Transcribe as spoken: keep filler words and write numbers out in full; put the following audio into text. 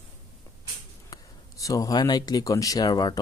So when I click on share button.